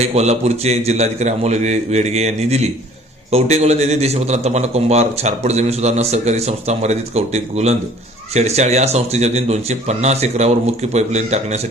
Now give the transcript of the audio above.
कोल्हापूरचे जिल्हाधिकारी अमोल वेडगे यांनी दिली. कवठे गोलंद येथे देशभक्त रत्नाप्पा कुंभार छारपड जमीन सुधारणा सहकारी संस्था मर्यादित कवठे गोलंद शेडशाळ या संस्थेच्या वतीने 250 एकरावर मुख्य पाईपलाईन टाकण्यासाठी.